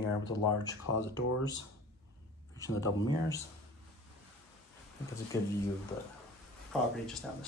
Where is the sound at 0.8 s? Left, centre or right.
Left.